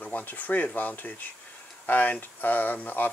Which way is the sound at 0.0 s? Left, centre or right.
Left.